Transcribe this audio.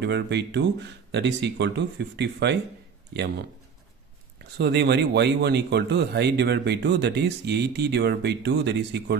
Divide by 2, that is equal to 55 mm. So அதே மாதிரி y1 equal to height divide by 2, that is 80 divide by 2, that is equal.